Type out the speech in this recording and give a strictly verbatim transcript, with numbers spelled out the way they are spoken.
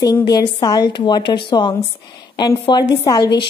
Sing their salt water songs, and for the salvation.